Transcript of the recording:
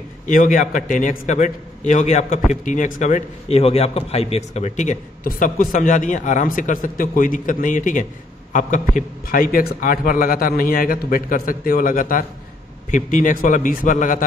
ये हो गया आपका 10x का बेट, ये हो गया आपका 15x का बेट, ये हो गया आपका 5x का बेट, ठीक है। तो सब कुछ समझा दिए, आराम से कर सकते हो, कोई दिक्कत नहीं है, ठीक है। आपका 5x 8 बार लगातार नहीं आएगा तो बेट कर सकते हो लगातार, 15x वाला 20 बार लगातार।